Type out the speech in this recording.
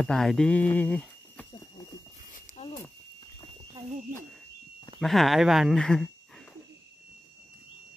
ບາຍດີ. ມາຫາອ້າຍວັນ.